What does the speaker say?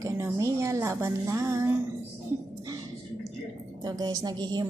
Ekonomiya, laban lang. Ito guys, naghihimay.